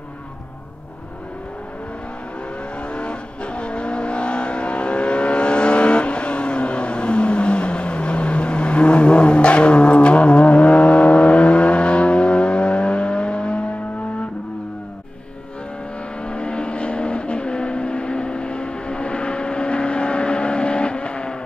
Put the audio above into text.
(no speech)